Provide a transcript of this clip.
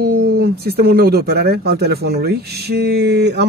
Sistemul meu de operare al telefonului și am